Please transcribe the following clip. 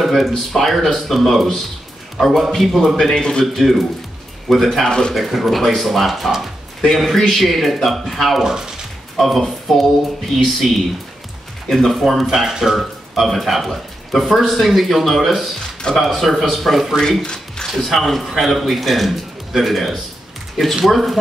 Have inspired us the most are what people have been able to do with a tablet that could replace a laptop. They appreciated the power of a full PC in the form factor of a tablet. The first thing that you'll notice about Surface Pro 3 is how incredibly thin that it is. It's worth